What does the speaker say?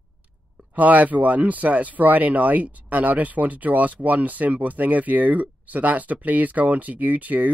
Hi everyone, so it's Friday night, and I just wanted to ask one simple thing of you. So that's to please go onto YouTube.